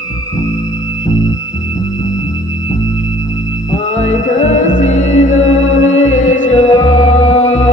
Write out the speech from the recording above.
I can see the vision.